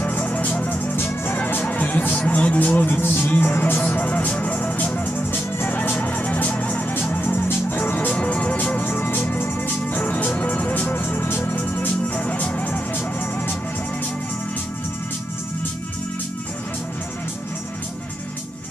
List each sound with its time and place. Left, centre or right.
0.0 s music: left